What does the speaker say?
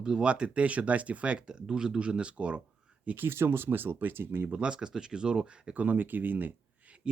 Будувати те, що дасть ефект дуже-дуже нескоро. Який в цьому смисл? Поясніть мені, будь ласка, з точки зору економіки війни.